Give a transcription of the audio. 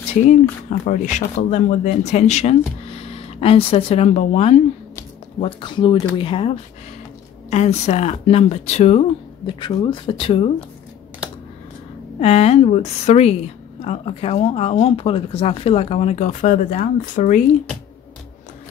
I've already shuffled them with the intention. Answer to number 1. What clue do we have? Answer number 2, the truth for 2. And with 3. Okay, I won't pull it because I feel like I want to go further down. 3.